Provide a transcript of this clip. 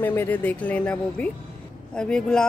में मेरे देख लेना वो भी। अब ये गुलाब।